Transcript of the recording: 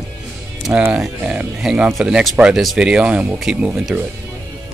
And hang on for the next part of this video and we'll keep moving through it.